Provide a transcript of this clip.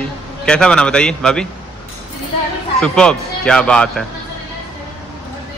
कैसा बना बताइए भाभी? सुपर्ब, क्या बात है।